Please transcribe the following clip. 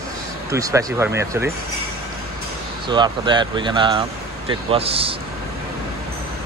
Too spicy for me actually. So after that we're gonna take bus.